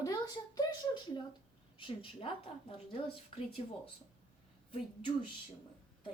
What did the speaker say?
Народилося три шиншилят. Шиншилята народились вкриті волосом, видющими та.